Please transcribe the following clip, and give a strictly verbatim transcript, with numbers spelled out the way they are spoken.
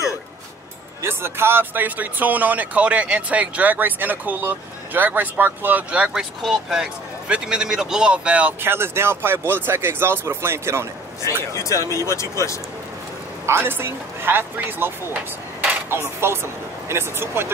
This is a Cobb Stage three tune on it, cold air intake, drag race intercooler, drag race spark plug, drag race coil packs, fifty millimeter blowout valve, catless downpipe, boiler tank exhaust with a flame kit on it. Damn. You telling me what you pushing? Honestly, half threes, low fours on a four cylinder, and it's a two point three.